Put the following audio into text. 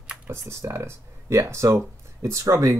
What's the status? Yeah, so it's scrubbing.